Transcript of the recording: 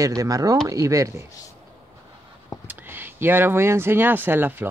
Verde, marrón y verde. Y ahora os voy a enseñar a hacer la flor.